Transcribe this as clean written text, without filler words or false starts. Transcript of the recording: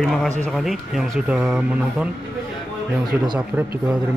Terima kasih sekali yang sudah menonton, yang sudah subscribe juga terima.